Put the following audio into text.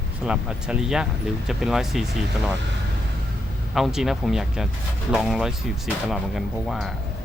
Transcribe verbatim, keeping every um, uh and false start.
สลับอัจฉริยะหรือจะเป็น ร้อยสี่สิบสี่ ตลอด เอาจริงนะผมอยากจะลอง ร้อยสี่สิบสี่ ตลอดเหมือนกันเพราะว่า